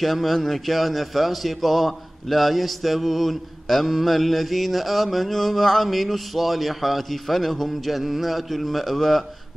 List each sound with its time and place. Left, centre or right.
0.0 s speech: centre